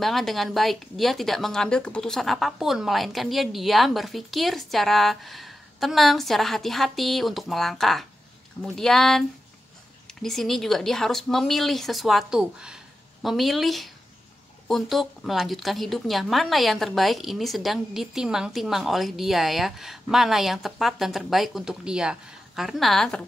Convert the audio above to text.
Dengan baik. Dia tidak mengambil keputusan apapun, melainkan dia diam, berpikir secara tenang, secara hati-hati untuk melangkah. Kemudian di sini juga dia harus memilih sesuatu, memilih untuk melanjutkan hidupnya. Mana yang terbaik ini sedang ditimang-timang oleh dia ya. Mana yang tepat dan terbaik untuk dia. Karena